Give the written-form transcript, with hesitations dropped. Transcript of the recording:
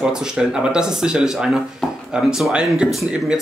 Vorzustellen, aber das ist sicherlich einer. Zum einen gibt es ihn eben jetzt.